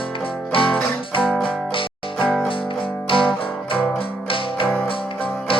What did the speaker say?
(no speech)